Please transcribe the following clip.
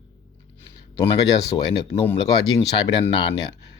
ตรงนั้นก็จะสวยหนึกนุ่ม แล้วก็ยิ่งใช้ไปนานๆเนี่ย